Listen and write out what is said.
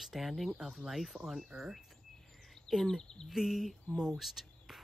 Understanding of life on earth in the most